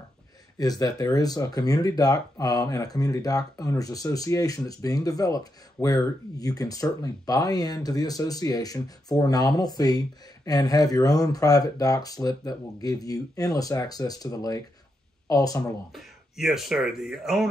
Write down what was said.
Is that there is a community dock and a community dock owners association that's being developed where you can certainly buy into the association for a nominal fee and have your own private dock slip that will give you endless access to the lake all summer long. Yes, sir. The